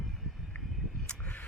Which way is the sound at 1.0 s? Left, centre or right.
Left.